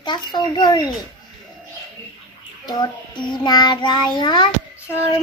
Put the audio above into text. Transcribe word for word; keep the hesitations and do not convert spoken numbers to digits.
Choudhury, Jyoti Narayan.